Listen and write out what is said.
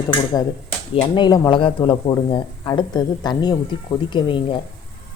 கொடுக்காது. எண்ணெயில் மிளகாத்தூளை போடுங்க. அடுத்தது தண்ணியை ஊற்றி கொதிக்க வைங்க.